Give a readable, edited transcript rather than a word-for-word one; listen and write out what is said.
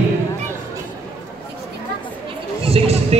60.